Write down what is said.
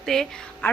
আর।